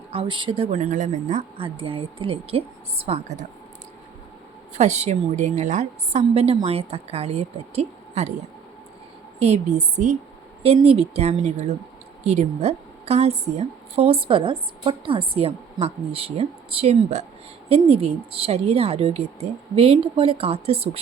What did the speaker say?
ഔഷധ ഗുണങ്ങളുമെന്ന അധ്യായത്തിലേക്ക് സ്വാഗതം. ഭക്ഷ്യമൂല്യങ്ങളാൽ സമ്പന്നമായ തക്കാളിയെപ്പറ്റി അറിയാം. A, B, C എന്നീ വിറ്റാമിനുകളും ഇരുമ്പ്, calcium, phosphorus, potassium, magnesium, ചെമ്പ് എന്നിവയും ശരീരാരോഗ്യത്തെ വേണ്ടപോലെ കാത്തു.